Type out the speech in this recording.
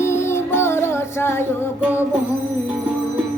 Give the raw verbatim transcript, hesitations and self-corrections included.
ভরসায় গো বন্ধু।